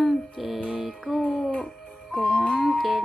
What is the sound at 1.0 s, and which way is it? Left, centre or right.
Music, centre.